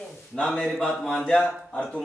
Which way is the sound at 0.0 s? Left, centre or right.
Centre.